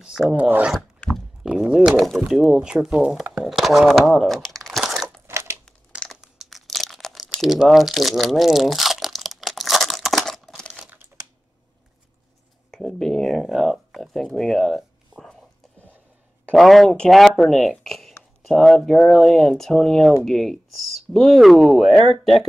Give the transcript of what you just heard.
Somehow eluded the dual, triple, or quad auto. Two boxes remaining. Could be here. Oh, I think we got it. Colin Kaepernick, Todd Gurley, Antonio Gates. Blue, Eric Decker.